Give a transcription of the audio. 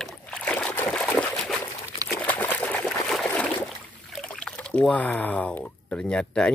Wow, ternyata ini.